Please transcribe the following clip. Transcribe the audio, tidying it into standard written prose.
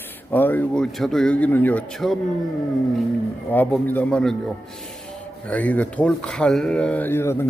아이고, 저도 여기는요 처음 와봅니다만은요, 야, 이거 돌칼이라든가.